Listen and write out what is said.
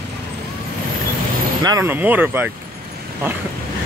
Not on a motorbike.